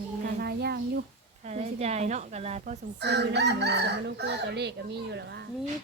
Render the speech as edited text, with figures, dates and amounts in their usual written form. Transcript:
ก็หลายอย่างอยู่ ค่าใช้จ่ายเนาะก็หลายพอสมควรอยู่นะ สำมะโนครัวตัวเลขก็มีอยู่แล้วว่า มี